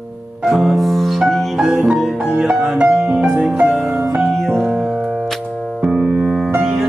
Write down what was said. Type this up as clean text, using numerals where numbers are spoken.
Das Spielen mit dir an diesem Klavier. Wir